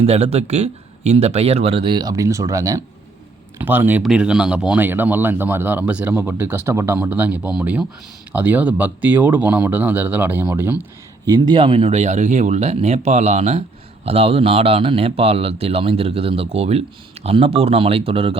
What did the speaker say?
இந்த இடத்துக்கு இந்த பெயர் வருது அப்படின்னு சொல்கிறாங்க. பாருங்கள் எப்படி இருக்குன்னு. நாங்கள் போன இடமெல்லாம் இந்த மாதிரி தான். ரொம்ப சிரமப்பட்டு கஷ்டப்பட்டால் மட்டும்தான் இங்கே போக முடியும். அதையாவது பக்தியோடு போனால் மட்டும்தான் அந்த இடத்துல அடைய முடியும். இந்தியாவினுடைய அருகே உள்ள நேபாளான, அதாவது நாடான நேபாளத்தில் அமைந்திருக்குது இந்த கோவில். அன்னபூர்ணா மலைத்தொடருக்கு.